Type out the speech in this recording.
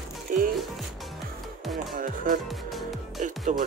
Y vamos a dejar esto por